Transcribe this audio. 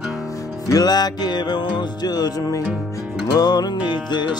Feel like everyone's judging me from underneath their